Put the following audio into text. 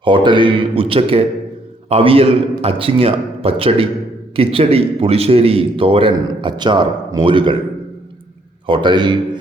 ഹോട്ടലിൽ ഉച്ചയ്ക്ക് അവിയൽ, അച്ചിങ്ങ, പച്ചടി, കിച്ചടി, പുളിശ്ശേരി, തോരൻ, അച്ചാർ, മോരുകൾ. ഹോട്ടലിൽ.